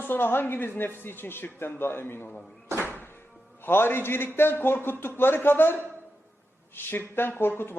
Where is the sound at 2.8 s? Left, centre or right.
Left.